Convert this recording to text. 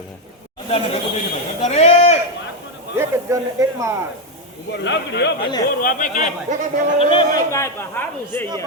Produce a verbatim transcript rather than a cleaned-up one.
એક હજાર ને એકમાં. લગડી હો ભાઈ, દોરો આ ભાઈ કાંઈ. હલો ભાઈ, કાંઈ સારું છે યાર.